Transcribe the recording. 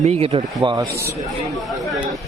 B grade કપાસ.